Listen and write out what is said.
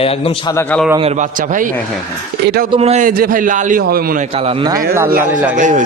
একদম সাদা কালো রঙের বাচ্চা ভাই। হ্যাঁ। এটাও তো মনে হয় যে ভাই লালই হবে মনে হয় কালার, না? লাল লালই লাগে।